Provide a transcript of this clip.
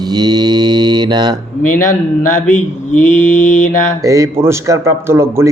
মিনান নাবিয়্যিনা। এই পুরস্কারপ্রাপ্ত লোকগুলি।